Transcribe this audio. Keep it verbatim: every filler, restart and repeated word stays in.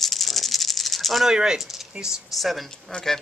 All right. Oh no, you're right. He's seven. Okay.